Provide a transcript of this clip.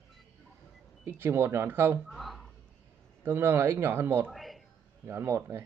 X trừ 1 nhỏ hơn 0 tương đương là x nhỏ hơn 1, nhỏ hơn 1 này.